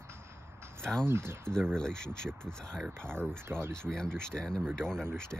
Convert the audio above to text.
found the relationship with the higher power, with God as we understand him or don't understand.